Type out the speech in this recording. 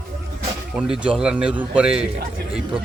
পণ্ডিত জওহরলাল নেহরুর পরে এই প্রথম।